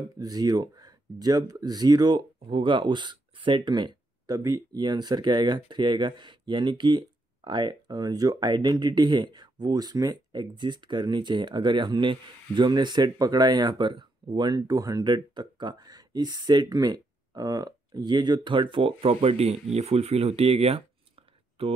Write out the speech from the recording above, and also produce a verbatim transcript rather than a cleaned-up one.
Zero. जब zero होगा उस सेट में तभी ये आंसर क्या आएगा, थ्री आएगा। यानी कि आई जो आइडेंटिटी है वो उसमें एग्जिस्ट करनी चाहिए। अगर हमने जो हमने सेट पकड़ा है यहाँ पर one two hundred तक का, इस सेट में ये जो थर्ड प्रॉपर्टी है ये फुलफिल होती है क्या? तो।